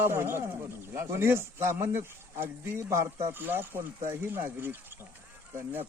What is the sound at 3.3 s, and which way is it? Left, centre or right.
Speech, right.